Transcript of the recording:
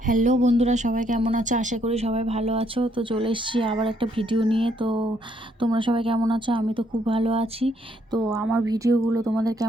Hello বন্ধুরা, সবাই কেমন আছো? আশা করি সবাই ভালো আছো। তো চলে এসেছি আবার একটা ভিডিও নিয়ে। তো তোমরা সবাই কেমন আছো? আমি তো খুব ভালো আছি। তো আমার ভিডিওগুলো তোমাদের কেমন